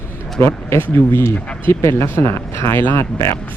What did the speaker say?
รถ SUV ที่เป็นลักษณะท้ายลาดแบบ